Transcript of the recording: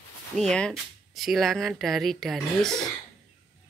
Ini ya, silangan dari Danis.